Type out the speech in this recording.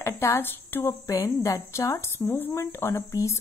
Attached to a pen that charts movement on a piece.